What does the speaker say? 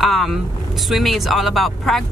Swimming is all about practice.